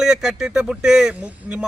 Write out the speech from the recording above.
ಕಟ್ಟಿಟ್ಟ ಬುಟ್ಟಿ. ನಿಮ್ಮ.